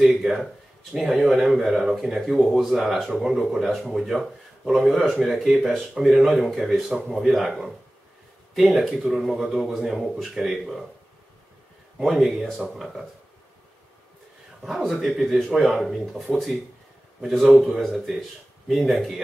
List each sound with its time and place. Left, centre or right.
0.0 s speech: centre
8.7 s speech: centre
12.0 s speech: centre
14.6 s speech: centre
17.6 s speech: centre